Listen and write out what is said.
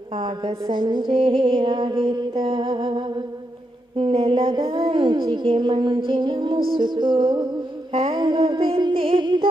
ಆಗ ಸಂಜೆ ಆಗಿತ್ತ. ನೆಲದ ಅಂಚಿಗೆ ಮಂಜಿನ ಮುಸುಕು ಹ್ಯಾಂಗ ಬಿದ್ದಿತ್ತ.